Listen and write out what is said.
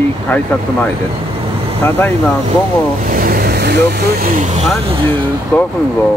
改札前です。ただいま午後6時35分を。